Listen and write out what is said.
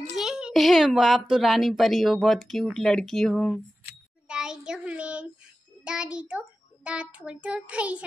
आप तो रानी परी हो, बहुत क्यूट लड़की हो। दादी तो दांत थोड़ थोड़।